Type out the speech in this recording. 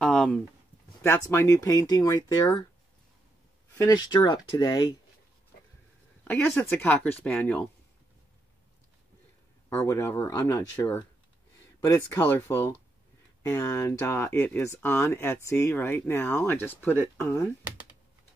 That's my new painting right there. Finished her up today. I guess it's a Cocker Spaniel or whatever. I'm not sure. But it's colorful. And it is on Etsy right now. I just put it on.